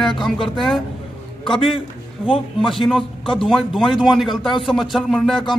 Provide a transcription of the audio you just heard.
का काम करते हैं। कभी वो मशीनों का धुआं धुआं ही धुआं निकलता है, उससे मच्छर मरने का काम।